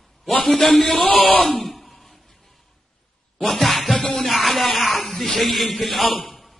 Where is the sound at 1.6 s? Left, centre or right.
Centre.